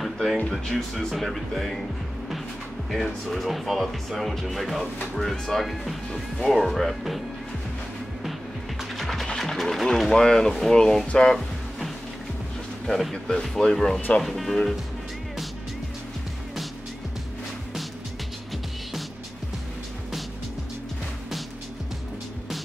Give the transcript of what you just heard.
Everything, the juices and everything in so it don't fall out the sandwich and make out the bread soggy. The foil wrapping. Do a little line of oil on top, just to kind of get that flavor on top of the bread.